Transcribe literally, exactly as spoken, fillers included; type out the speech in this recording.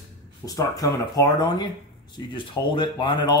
Will start coming apart on you. So you just hold it, line it all.